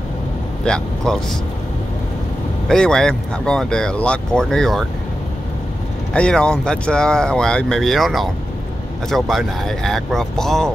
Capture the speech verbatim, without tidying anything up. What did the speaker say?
Yeah, close. But anyway, I'm going to Lockport, New York. And you know, that's, uh, well, maybe you don't know. That's over by Niagara Falls.